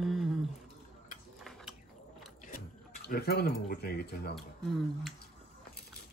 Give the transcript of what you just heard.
내가 최근에 먹은 것 중에 이게 제일 나은 거야.